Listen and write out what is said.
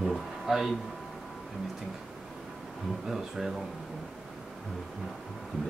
Let me think. That was very long ago.